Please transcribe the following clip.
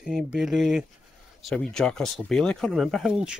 Hey, Bailey. So wee Jack Russell Bailey. I can't remember how old she